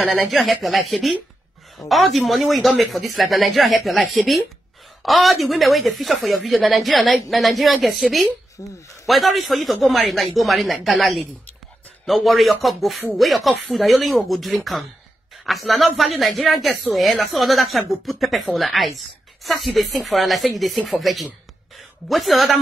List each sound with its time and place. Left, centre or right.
0.0 s a woman's voice: centre
8.5 s speech: left
9.0 s a woman's voice: centre